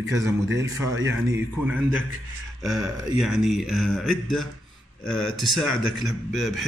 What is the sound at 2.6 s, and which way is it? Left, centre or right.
A man's voice, centre.